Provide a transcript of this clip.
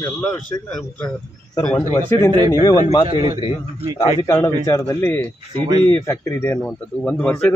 ಎಲ್ಲ ವಿಷಯಕ್ಕೆ ನಾನು ಉತ್ತರ ಹೇಳ್ತೀನಿ. ಸರ್, ಒಂದು ವರ್ಷದ ಹಿಂದೆ ನೀವೇ ಒಂದು ಮಾತು ಹೇಳಿದ್ರಿ, ರಾಜಕಾರಣ ವಿಚಾರದಲ್ಲಿ ಸಿಡಿ ಫ್ಯಾಕ್ಟರಿ ಇದೆ ಅನ್ನುವಂಥದ್ದು. ಒಂದು ವರ್ಷದ.